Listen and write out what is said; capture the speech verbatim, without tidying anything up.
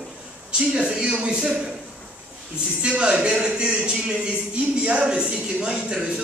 Chile ha seguido muy cerca. El sistema de B R T de Chile es inviable si es que no hay intervención.